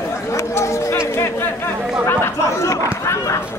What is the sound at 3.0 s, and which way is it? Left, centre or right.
Chatter, left.